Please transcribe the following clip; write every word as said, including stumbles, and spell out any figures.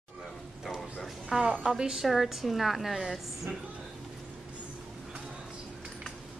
Them, don't look them. I'll, I'll be sure to not notice.